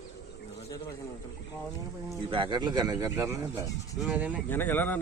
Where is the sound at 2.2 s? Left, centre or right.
Right.